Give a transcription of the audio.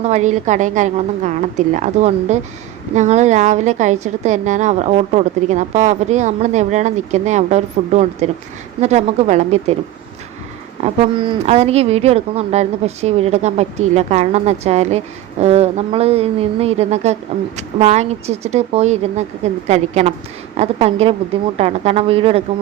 വഴിയിൽ കടയും കാര്യങ്ങളൊന്നും കാണത്തില്ല. അതുകൊണ്ട് ഞങ്ങൾ രാവിലെ കഴിച്ചെടുത്ത് തന്നെയാണ് അവർ ഓർഡർ കൊടുത്തിരിക്കുന്നത്. അപ്പോൾ അവർ നമ്മൾ എവിടെയാണ് നിൽക്കുന്നത് അവിടെ ഒരു ഫുഡ് കൊണ്ടുതരും, എന്നിട്ട് നമുക്ക് വിളമ്പി തരും. അപ്പം അതെനിക്ക് വീഡിയോ എടുക്കുന്നുണ്ടായിരുന്നു, പക്ഷേ വീഡിയോ എടുക്കാൻ പറ്റിയില്ല. കാരണം എന്ന് വെച്ചാൽ നമ്മൾ നിന്ന് ഇരുന്നൊക്കെ വാങ്ങിച്ചിട്ട് പോയി ഇരുന്നൊക്കെ കഴിക്കണം, അത് ഭയങ്കര ബുദ്ധിമുട്ടാണ്. കാരണം വീഡിയോ എടുക്കുമ്പോൾ.